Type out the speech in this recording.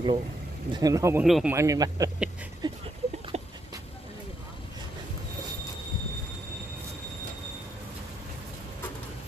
Lô. Lô mưng lu mang ni ma.